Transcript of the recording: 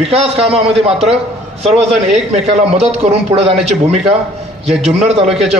विकास कामामध्ये मात्र सर्वजण एकमेकाला मदत करून पुढे जाण्याची भूमिका जे जुन्नर तालुक्याच्या.